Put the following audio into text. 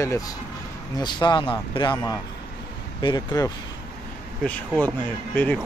Владелец Ниссана прямо перекрыв пешеходный переход.